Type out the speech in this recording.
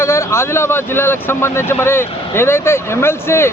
ఆదిలాబాద్ జిల్లాలకు సంబంధించి మరి ఏదైతే ఎమ్మెల్సీ